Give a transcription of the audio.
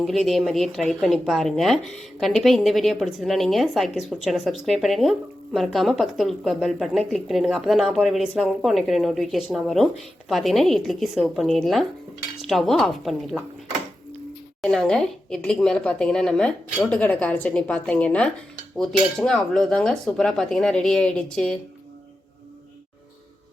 நீங்களும் இதே மாதிரியே ட்ரை பண்ணி பாருங்கள். கண்டிப்பாக இந்த வீடியோ பிடிச்சதுன்னா நீங்கள் சாய்க்கிஸ் food channel subscribe பண்ணிடுங்க. மறக்காமல் பக்கத்தில் இருக்க பெல் பட்டனை கிளிக் பண்ணிடுங்க. அப்போ தான் நான் போகிற வீடியோஸ்லாம் உங்களுக்கு உடனே நோட்டிஃபிகேஷனாக வரும். இப்போ பார்த்தீங்கன்னா இட்லிக்கு சர்வ் பண்ணிடலாம். ஸ்டவ்வை ஆஃப் பண்ணிடலாம். நாங்கள் இட்லிக்கு மேலே பார்த்தீங்கன்னா நம்ம ரோட்டுக்கடை கார சட்னி பார்த்தீங்கன்னா ஊற்றியாச்சுங்க. அவ்வளோதாங்க, சூப்பராக பார்த்தீங்கன்னா ரெடி ஆகிடுச்சு.